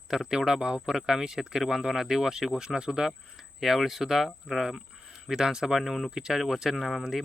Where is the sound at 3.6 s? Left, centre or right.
Centre.